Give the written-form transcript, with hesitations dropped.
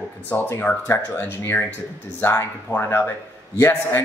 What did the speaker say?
Consulting, architectural engineering to the design component of it. Yes,